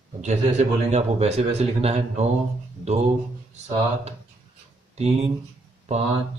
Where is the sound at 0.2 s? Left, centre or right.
Right.